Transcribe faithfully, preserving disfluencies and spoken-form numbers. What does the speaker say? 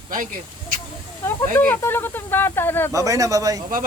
Bye, Ke. Ako tuwa talaga tong bata na to. Bye-bye na, bye-bye. Oh, bye.